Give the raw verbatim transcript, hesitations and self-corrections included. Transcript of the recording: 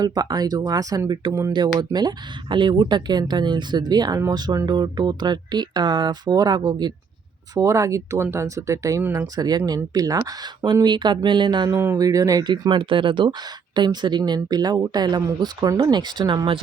ಸ್ವಲ್ಪ ಇದು ಹಾಸನ ಬಿಟ್ಟು ಮುಂದೆ ಹೋದ್ಮೇಲೆ ಅಲ್ಲಿ ಊಟಕ್ಕೆ ಅಂತ ನಿಲ್ಲಿಸಿದ್ವಿ. ಆಲ್ಮೋಸ್ಟ್ ಒಂದು two thirty four ಆಗೋಗಿತ್ತು, ಫೋರ್ ಆಗಿತ್ತು ಅಂತ ಅನಿಸುತ್ತೆ. ಟೈಮ್ ನಂಗೆ ಸರಿಯಾಗಿ ನೆನಪಿಲ್ಲ. ಒನ್ ವೀಕ್ ಆದಮೇಲೆ ನಾನು ವೀಡಿಯೋನ ಎಡಿಟ್ ಮಾಡ್ತಾ ಇರೋದು, ಟೈಮ್ ಸರಿಗೆ ನೆನಪಿಲ್ಲ. ಊಟ ಎಲ್ಲ ಮುಗಿಸ್ಕೊಂಡು ನೆಕ್ಸ್ಟ್ ನಮ್ಮ.